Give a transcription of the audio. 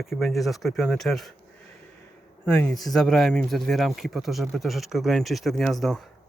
Jaki będzie zasklepiony czerw. No i nic, zabrałem im ze dwie ramki po to, żeby troszeczkę ograniczyć to gniazdo.